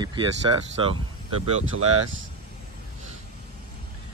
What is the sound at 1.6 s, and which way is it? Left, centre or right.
Speech, right.